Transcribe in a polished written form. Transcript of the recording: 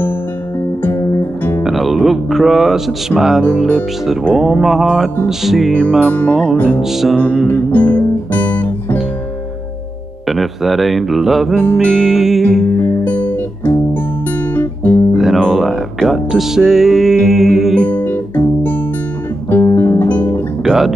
And I look across at smiling lips that warm my heart and see my morning sun. And if that ain't loving me, then all I've got to say, God.